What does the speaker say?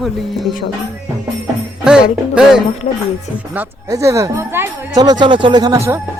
এইসব। পরে কিন্তু গরম মশলা দিয়েছি। এই যে চলো চলো চলো, এখানে আসো।